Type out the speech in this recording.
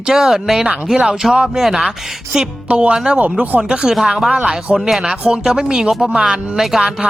เจอร์ในหนังที่เราชอบเนี่ยนะ10 ตัวนะผมทุกคนก็คือทางบ้านหลายคนเนี่ยนะคงจะไม่มีงบประมาณในการท